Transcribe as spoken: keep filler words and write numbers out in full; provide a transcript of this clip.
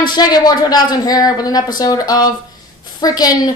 Shaggy Boy two thousand here with an episode of freaking.